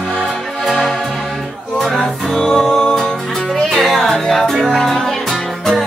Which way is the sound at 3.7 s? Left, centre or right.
Centre.